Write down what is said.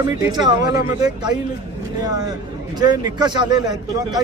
कमिटीच्या अहवालामध्ये काही जे निकष आलेले आहेत किंवा काही.